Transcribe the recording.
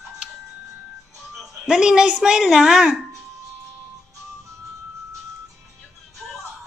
Dali na, smile na.